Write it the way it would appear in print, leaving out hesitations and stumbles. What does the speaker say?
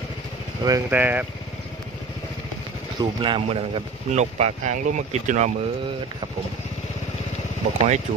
เบิ่งแต่สูบน้ำมื้อนั้นครับ นกปากห่างลงมากินจนว่าหมดครับผม บักหอยจู